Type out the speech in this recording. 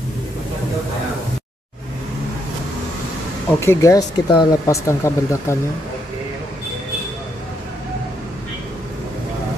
Oke guys, kita lepaskan kabel datanya.